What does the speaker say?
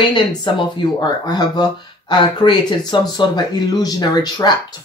And some of you have created some sort of an illusionary trap.